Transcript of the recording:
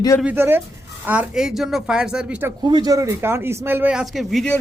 ভিডিওর ভিতরে। আর এই জন্য ফায়ার সার্ভিসটা খুবই জরুরি, কারণ ইসমাইল ভাই আজকে ভিডিওর।